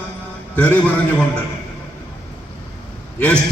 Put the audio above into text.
തെറി പറഞ്ഞുകൊണ്ട്.